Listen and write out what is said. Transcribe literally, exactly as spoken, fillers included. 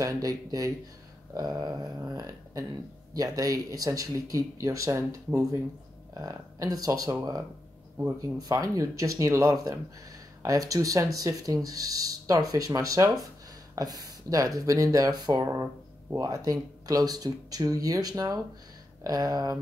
They, they uh, and yeah, they essentially keep your sand moving, uh, and it's also uh, working fine. You just need a lot of them. I have two sand sifting starfish myself. I've yeah, they've been in there for, well, I think close to two years now. Um,